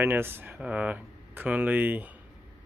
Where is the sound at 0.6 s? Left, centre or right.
Centre.